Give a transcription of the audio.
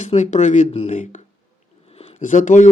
Провідник. За твою